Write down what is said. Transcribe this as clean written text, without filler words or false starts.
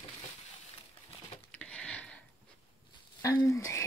And